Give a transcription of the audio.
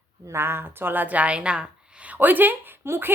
না, চলা যায় না। ওই যে মুখে।